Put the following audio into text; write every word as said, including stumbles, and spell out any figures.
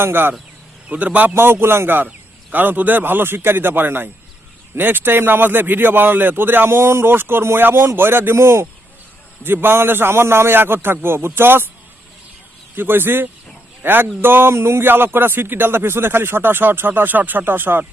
কুলাঙ্গার, তোদের বাপ মাও কুলাঙ্গার, কারণ তোদের ভালো শিক্ষা দিতে পারে নাই। নেক্সট টাইম নামাজলে ভিডিও বানালে তোদের এমন রোষ কর্ম, এমন বয়রা দিমু যে বাংলাদেশে আমার নামে একত থাকবো, বুঝছস কি কইছি? একদম নুঙ্গি আলোক করে সিটকি ডালটা পেছনে খালি শটা শট শটা শট শটা শট।